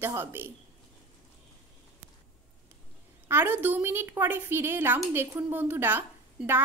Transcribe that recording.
হবে। আরও 2 মিনিট পরে ফিরে এলাম। দেখুন বন্ধুরা,